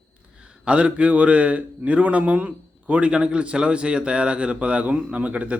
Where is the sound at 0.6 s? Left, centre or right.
Centre.